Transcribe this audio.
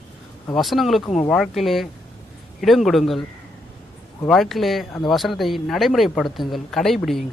அந்த வசனங்களுக்கு உங்கள் வாழ்க்கையிலே இடம் கொடுங்கள். உங்கள் வாழ்க்கையிலே அந்த வசனத்தை நடைமுறைப்படுத்துங்கள், கடைபிடியுங்கள்.